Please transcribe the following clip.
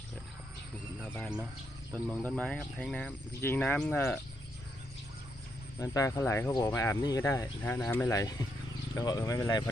หน้าบ้านเนาะต้นมงต้นไม้ครับแทงน้ำจริงๆน้ำน่ะ มันป้าเขาไหลเขาบอกมาอาบนี่ก็ได้ถ้าน้ำไม่ไหล ก็บอกเออไม่เป็นไรพอ